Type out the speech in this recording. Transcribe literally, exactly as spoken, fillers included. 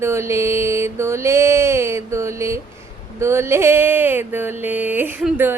দোলে দোলে দোলে দোলে দোলে দোলে।